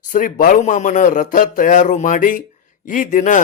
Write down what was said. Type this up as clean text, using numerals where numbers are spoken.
ಶ್ರೀ ಬಾಳುಮಾಮನ ರಥ ತಯಾರು ಮಾಡಿ ಈ ದಿನ.